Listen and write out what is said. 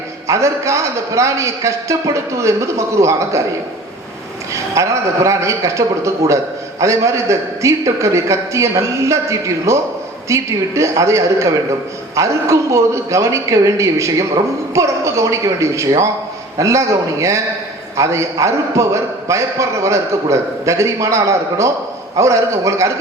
அதற்காக அந்த பிராணியை கஷ்டப்படுத்துவது என்பது மக்ரூஹான காரியம். அதனால் அந்த பிராணியை கஷ்டப்படுத்தக்கூடாது. அதே மாதிரி இந்த தீட்டக்கறி கத்தியை நல்லா தீட்டிடணும். தீட்டி விட்டு அதை அறுக்க வேண்டும். அறுக்கும் போது கவனிக்க வேண்டிய விஷயம், ரொம்ப ரொம்ப கவனிக்க வேண்டிய விஷயம், நல்லா கவனிங்க. அதை அறுப்பவர் பயப்படுறவராக இருக்கக்கூடாது. தைரியமான ஆளாக இருக்கணும். அவர் அறுக்க, உங்களுக்கு அறுக்க.